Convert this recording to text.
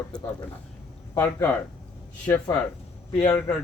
করতে পারবে না। Parker, shepherd, pair.